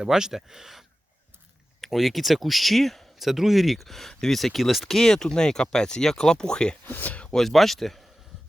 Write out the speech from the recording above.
Бачите? О, які це кущі, це другий рік. Дивіться, які листки тут в неї, капець, як лапухи. Ось, бачите?